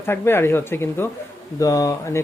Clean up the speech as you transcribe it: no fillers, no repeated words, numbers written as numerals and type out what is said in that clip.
থাকবে। আর এই হচ্ছে কিন্তু।